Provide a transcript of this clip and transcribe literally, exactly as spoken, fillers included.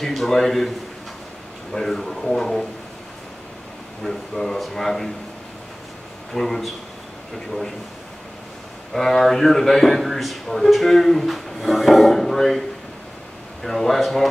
Heat related, made it recordable with uh, some I V fluids situation. Uh, our year-to-date injuries are two, and our incident rate, you know, last month.